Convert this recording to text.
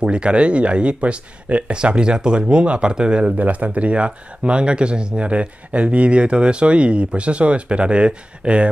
Publicaré y ahí pues se abrirá todo el boom, aparte de la estantería manga que os enseñaré el vídeo y todo eso. Y pues eso, esperaré.